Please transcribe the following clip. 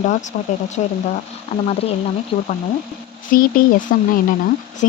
Dark spot ஏதாச்சும் இருந்தால் அந்த மாதிரி எல்லாமே க்யூர் பண்ணும். சிடிஎஸ்எம்னா என்னென்னா,